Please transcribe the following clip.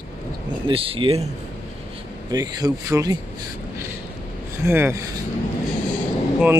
This year, big hopefully. One.